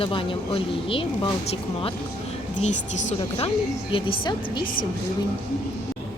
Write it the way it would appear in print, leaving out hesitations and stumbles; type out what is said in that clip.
Додаванням олії Baltic Mark 240 грамів 58 гривень.